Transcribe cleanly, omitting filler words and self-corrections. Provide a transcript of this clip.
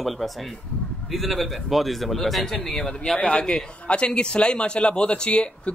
पैसे हैं, रीजनेबल पैसे, बहुत रीजनेबल पैसे, टेंशन नहीं है मतलब यहाँ पे आके। अच्छा, इनकी सिलाई माशाल्लाह बहुत अच्छी है।